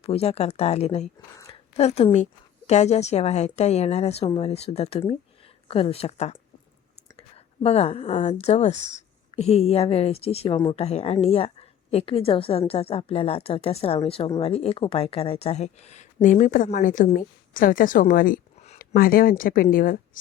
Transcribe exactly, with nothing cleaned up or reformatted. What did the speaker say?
पूजा करता आली नाही तर तुम्ही त्या ज्या सेवा आहेत त्या येणाऱ्या सोमवारीसुद्धा तुम्ही करू शकता. बघा, जवस ही या वेळेची शिवामूठ आहे आणि या एकवीस जवसांचाच आपल्याला चौथ्या श्रावणी सोमवारी एक उपाय करायचा आहे. नेहमीप्रमाणे तुम्ही चौथ्या सोमवारी महादेवांच्या पिंडीवर.